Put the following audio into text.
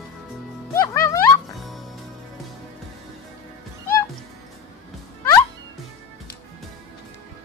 Meow, meow, meow.